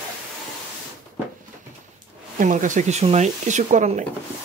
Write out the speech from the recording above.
আমার কাছে কিছু নাই, কিছু করার নাই।